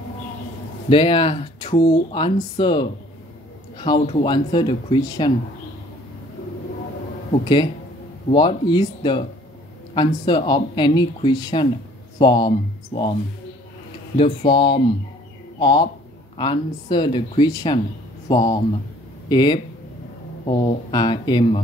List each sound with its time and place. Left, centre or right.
0.8 s speech: centre
7.4 s speech: centre
14.1 s speech: centre